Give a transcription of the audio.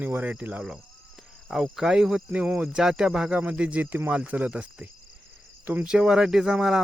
Variety लावला. अहो, काही होत नाही हो. ज्या त्या भागामध्ये जे ते माल चलत असते. तुमच्या व्हरायटीचा माल.